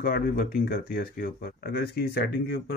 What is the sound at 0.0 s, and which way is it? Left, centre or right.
Speech, left.